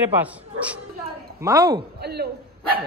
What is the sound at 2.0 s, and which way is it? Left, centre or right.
Speech, right.